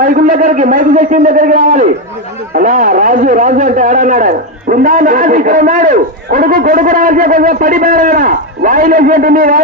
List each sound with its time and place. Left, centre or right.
0.0 s a man's voice: right